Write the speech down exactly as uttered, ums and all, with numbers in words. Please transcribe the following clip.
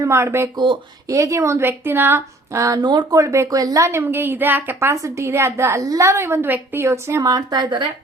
ಮಾಡಬೇಕು, ಹೇಗೆ ಒಂದು ವ್ಯಕ್ತಿನ ಆ, ನೋಡ್ಕೊಳ್ಬೇಕು, ಎಲ್ಲ ನಿಮ್ಗೆ ಇದೆ, ಆ ಕೆಪಾಸಿಟಿ ಇದೆ. ಅದ ಎಲ್ಲಾನು ಈ ಒಂದು ವ್ಯಕ್ತಿ ಯೋಚನೆ ಮಾಡ್ತಾ ಇದ್ದಾರೆ.